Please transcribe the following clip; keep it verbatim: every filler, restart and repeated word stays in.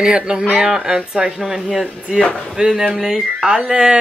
Die hat noch mehr äh, Zeichnungen hier. Sie will nämlich alle.